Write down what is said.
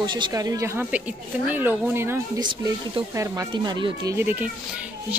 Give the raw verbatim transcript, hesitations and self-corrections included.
कोशिश कर रही हूँ। यहाँ पे इतनी लोगों ने ना डिस्प्ले की तो खैर माती मारी होती है। ये देखें।